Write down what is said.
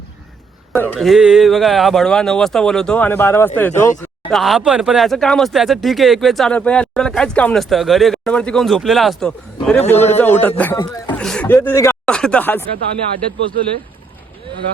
हे हे बघा, हा भडवा 9 वाजता बोलवतो आणि 12 वाजता येतो. तर हा पण पण याचं काम असतं, याचं ठीक आहे, एक वेळ चालत, पण याला काहीच काम नसतं. घरी गाडीवरती कोण झोपलेला असतो तरी बोलवडीचा उठत नाही. हे तुझी गाडी. आज आता आम्ही अड्ड्यात पोहोचलेलो. बघा.